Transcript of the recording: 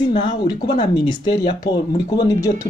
Uri kubona minisiteri ya Paul, muri kubona ibyo turi.